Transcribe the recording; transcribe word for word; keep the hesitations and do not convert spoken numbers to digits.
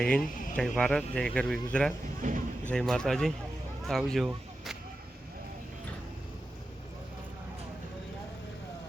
હિન્દ, જય ભારત, જય ગરવી ગુજરાત, જય માતાજી. આવજો.